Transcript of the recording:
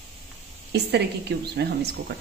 इस तरह की क्यूब्स में हम इसको कट।